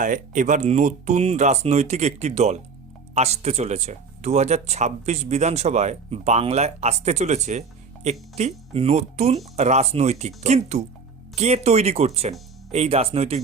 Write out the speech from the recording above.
এবার নতুন রাজনৈতিক একটি দল আসতে চলেছে। 2026 বিধানসভায় বাংলায় আসতে চলেছে একটি নতুন রাজনৈতিক দল। কিন্তু কে তৈরি করছেন এই রাজনৈতিক?